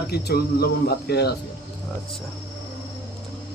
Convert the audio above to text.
আর কি চল লবণ ভাত খেয়ে আছি। আচ্ছা।